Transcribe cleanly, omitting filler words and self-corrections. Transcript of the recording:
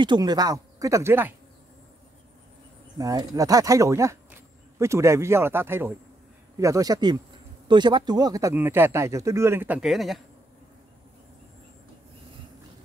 Trùng này vào cái tầng dưới này. Đấy, là thay đổi nhá. Với chủ đề video là ta thay đổi. Bây giờ tôi sẽ tìm, tôi sẽ bắt chú ở cái tầng trệt này rồi tôi đưa lên cái tầng kế này nhá.